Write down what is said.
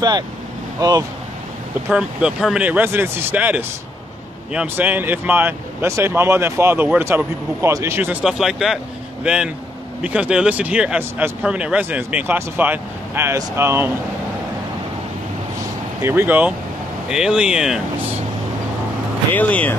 Fact of the permanent residency status. You know what I'm saying? Let's say if my mother and father were the type of people who cause issues and stuff like that, then because they're listed here as permanent residents, being classified as, here we go, aliens. Aliens.